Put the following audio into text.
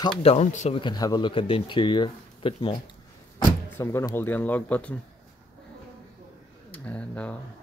Top down so we can have a look at the interior a bit more. So I'm going to hold the unlock button and